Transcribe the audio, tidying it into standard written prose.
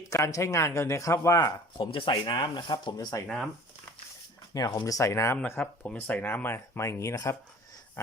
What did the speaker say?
การใช้งานกันนะครับว่าผมจะใส่น้ำนะครับ ผมจะใส่น้ำ เนี่ยผมจะใส่น้ำนะครับ ผมจะใส่น้ำมาอย่างนี้นะครับ